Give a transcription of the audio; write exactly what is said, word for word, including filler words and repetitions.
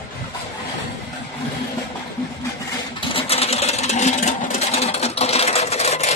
(no speech)